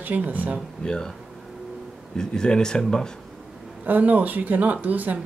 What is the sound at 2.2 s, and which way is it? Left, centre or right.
Speech, centre.